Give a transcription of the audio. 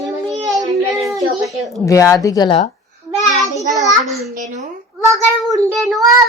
వ్యాధిగల వ్యాధి గల ఒకడు ఉండెను. ఒకడు ఉండెను.